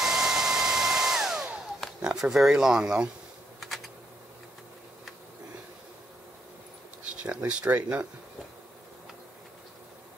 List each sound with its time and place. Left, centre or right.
0.0 s hair dryer: centre
2.0 s speech: centre
3.6 s typing: centre
7.2 s speech: centre